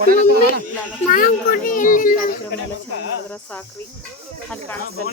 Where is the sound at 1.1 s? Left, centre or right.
Left.